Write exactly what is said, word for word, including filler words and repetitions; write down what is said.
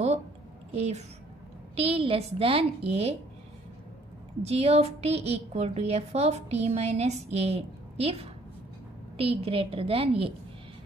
If t less than a, g of t equal to f of t minus a if t greater than a.